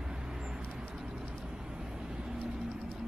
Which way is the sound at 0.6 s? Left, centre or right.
Right.